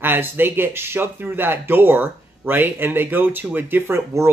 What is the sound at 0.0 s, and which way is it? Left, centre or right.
Speech, right.